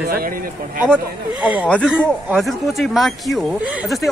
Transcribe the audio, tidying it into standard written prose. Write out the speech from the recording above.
अब हजुरको चाहिँ माग के हो? जस्तै।